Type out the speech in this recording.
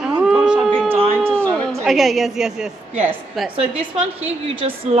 Oh my gosh, I've been dying to show it to you. Okay, yes, yes, yes. Yes. But so this one here, you just